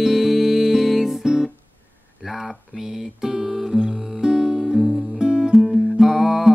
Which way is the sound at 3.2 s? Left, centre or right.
Centre.